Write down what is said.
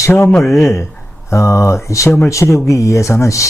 시험을 치르기 위해서는.